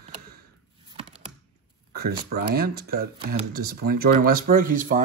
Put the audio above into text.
Kris Bryant had a disappointing. Jordan Westburg, he's fine.